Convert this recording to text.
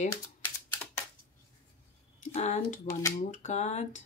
And one more card.